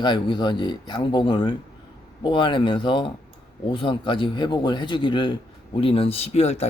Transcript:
여기서 이제 양봉을 뽑아내면서 5선까지 회복을 해주기를 우리는 12월 달.